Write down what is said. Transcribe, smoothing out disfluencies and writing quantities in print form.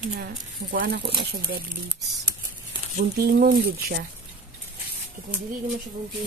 Na kuha na ko na siya dead leaves. Guntingon gud siya. Kung dili naman siya guntingon.